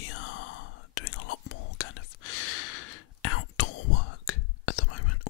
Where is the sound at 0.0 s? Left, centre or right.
Left.